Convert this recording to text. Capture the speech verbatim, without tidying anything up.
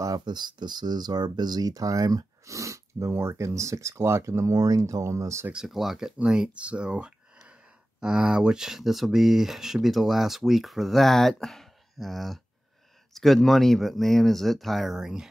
Office. This is our busy time. Been working six o'clock in the morning till almost six o'clock at night. So, uh, which this will be, should be the last week for that. Uh, it's good money, but man, is it tiring.